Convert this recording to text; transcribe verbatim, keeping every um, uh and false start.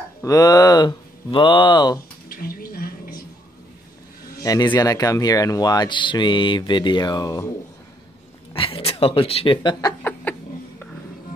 Whoa, ball. Try to relax. And he's gonna come here and watch me video. I told you.